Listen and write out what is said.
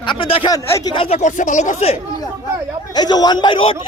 আপনি দেখেন এই কি কাজটা করছে, ভালো করছে? এই যে one by road.